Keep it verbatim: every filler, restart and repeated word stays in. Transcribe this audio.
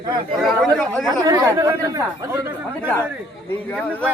கொஞ்சம். நீங்க.